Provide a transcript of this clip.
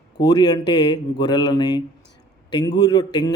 కూరి అంటే గొర్రెలని, టెంగూరిలో టెంగ్.